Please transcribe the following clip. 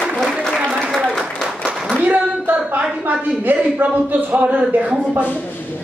भइसकेका मान्छेलाई निरन्तर पार्टीमाथि मेरै प्रभुत्व छ भनेर देखाउनु पर्ने।